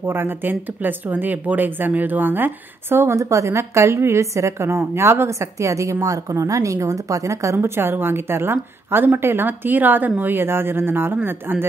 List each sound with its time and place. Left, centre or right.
0.0 s speech: right